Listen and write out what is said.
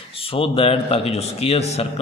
So that, ताकि जो square circle.